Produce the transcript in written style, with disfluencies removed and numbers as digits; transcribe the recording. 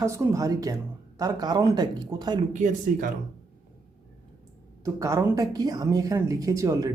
28 গুণ ভারী কেন? তার কারণটা কি? কোথায় লুকিয়ে আছে সেই কারণ? তো কারণটা কি আমি এখানে লিখেছি অলরেডি।